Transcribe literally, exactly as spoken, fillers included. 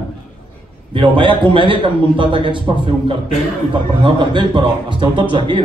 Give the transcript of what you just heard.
Direu, vaya comèdia que han muntat aquests per fer un cartell i per presentar un cartell, però esteu tots aquí.